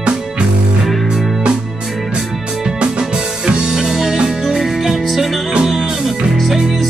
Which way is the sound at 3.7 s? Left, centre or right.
Centre.